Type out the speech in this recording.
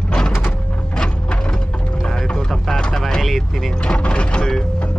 Kyllähän se tuota päättävä eliitti niin pystyy.